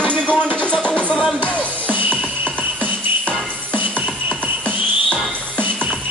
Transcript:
You going to get yourself a whistle and.